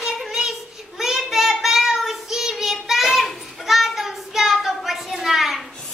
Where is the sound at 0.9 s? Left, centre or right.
Centre.